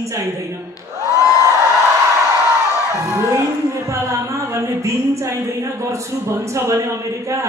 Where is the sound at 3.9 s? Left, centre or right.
Right.